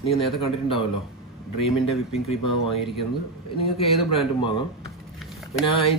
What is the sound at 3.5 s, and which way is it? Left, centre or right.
A man's voice, centre.